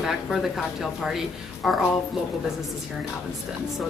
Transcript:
Back for the cocktail party are all local businesses here in Evanston. So.